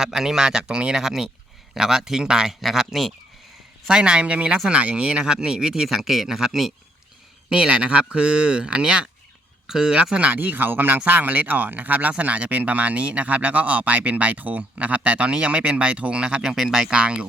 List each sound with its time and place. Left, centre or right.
0.0 s speech: centre
3.8 s speech: centre
7.5 s speech: centre
10.3 s speech: right; by 16.9 s centre
16.9 s speech: centre